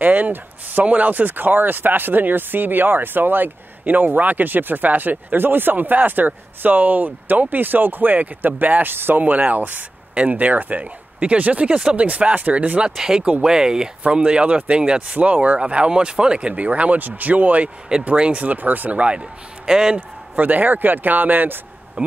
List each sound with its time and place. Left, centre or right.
0.0 s speech: right
9.2 s speech: right
12.9 s speech: centre; by 18.9 s right
18.9 s a man's voice: right
20.3 s speech: right
22.0 s speech: right